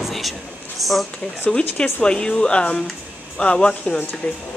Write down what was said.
Okay. Yeah. So which case were you working on today?